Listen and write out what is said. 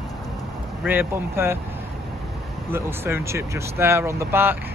Rear bumper, little stone chip just there on the back.